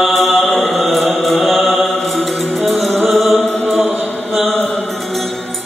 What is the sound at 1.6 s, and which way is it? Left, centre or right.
Mantra, right.